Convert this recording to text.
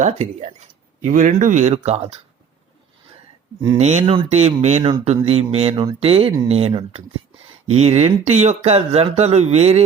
తెలియాలి. ఇవి రెండు వేరు కాదు. నేనుంటే మేనుంటుంది, మేనుంటే నేనుంటుంది. ఈ రెంటి యొక్క జంటలు వేరే.